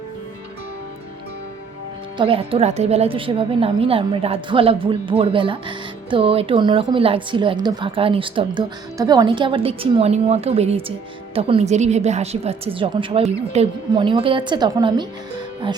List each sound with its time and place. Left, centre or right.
2.1 s a woman's voice: right